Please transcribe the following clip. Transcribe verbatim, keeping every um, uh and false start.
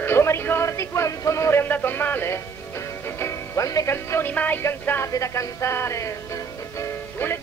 Roma, ricordi quanto amore è andato a male? Quante canzoni mai cantate da cantare? Sulle